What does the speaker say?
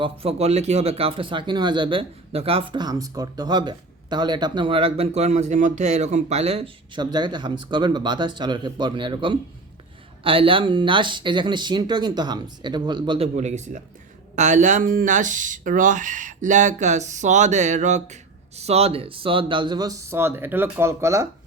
ওয়াকফ করলে কি হবে? কাফটা সাকিন হয়ে যাবে, তো কাফটা হামস করতে হবে। তাহলে এটা আপনি মনে রাখবেন, কোরআন মাজিদের মধ্যে এরকম পাইলে সব জায়গাতে হামস করবেন বা বাতাস চালু রেখে পড়বেন এরকম। আলাম নাশ, এই যেখানে শিনটাও কিন্তু হামস, এটা বলতে ভুলে গেছিলাম। আলাম নাশ রহ লাকা সদে রক, সদে সদ দাল জবর সদ, এটা হলো কলকলা।